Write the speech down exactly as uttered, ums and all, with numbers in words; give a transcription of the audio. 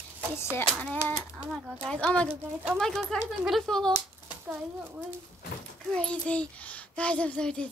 You sit on it. Oh my god, guys. Oh my god, guys. Oh my god, guys. I'm gonna fall off. Guys, that was crazy. Guys, I'm so dizzy.